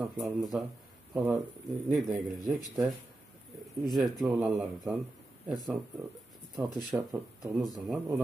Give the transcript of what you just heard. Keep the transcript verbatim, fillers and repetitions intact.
Esnaflarımıza para nereden gelecek? İşte ücretli olanlardan esnaf satış yaptığımız zaman ona.